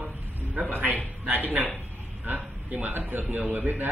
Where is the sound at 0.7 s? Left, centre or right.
Right.